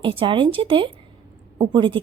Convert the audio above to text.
এই 4 ইঞ্চিতে উপরের দিকে।